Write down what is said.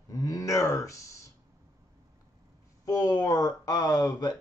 Nurse. 4 of